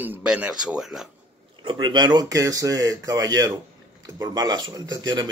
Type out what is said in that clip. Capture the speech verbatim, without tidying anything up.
Venezuela. Lo primero es que ese caballero, que por mala suerte tiene mi